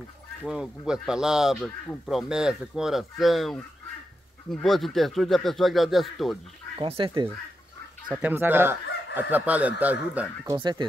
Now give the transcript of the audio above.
Com boas palavras, com promessa, com oração, com boas intenções, a pessoa agradece todos. Com certeza. Só temos a atrapalhando, tá ajudando. Com certeza.